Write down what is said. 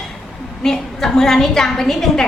เนี่ยจากมืออันนี้จางไปนิดนึงแต่